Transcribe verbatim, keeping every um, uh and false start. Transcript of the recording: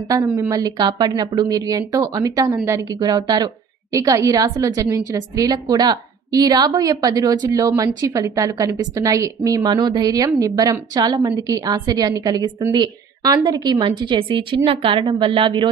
సంతానం మిమ్మల్ని కాపాడినప్పుడు మీరు ఎంతో అమితానందానికి గురవుతారు. ఇక ఈ రాశిలో జన్మించిన స్త్రీలకు కూడా ఈ రాబోయే పది రోజుల్లో మంచి ఫలితాలు కనిపిస్తున్నాయి. మీ మనోధైర్యం, నిబ్బరం చాలా మందికి ఆశ్చర్యాన్ని కలిగిస్తుంది. అందరికీ మంచి చేసి చిన్న కారణం వల్ల విరో